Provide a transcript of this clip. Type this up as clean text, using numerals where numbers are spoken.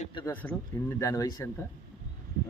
అసలు ఎన్ని, దాని వయసు ఎంత?